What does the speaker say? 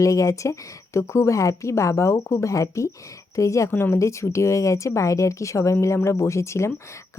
গেছে। তো খুব হ্যাপি, বাবাও খুব হ্যাপি। তো এই যে এখন আমাদের ছুটি হয়ে গেছে, বাইরে আর কি সবাই মিলে আমরা বসেছিলাম।